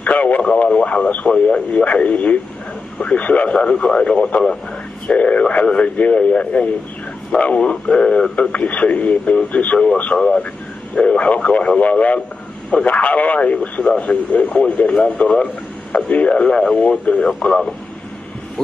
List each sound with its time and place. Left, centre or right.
0.0 s radio: left
0.7 s speech: left
8.4 s speech: left
16.4 s speech: centre
17.0 s speech: left
17.5 s speech: centre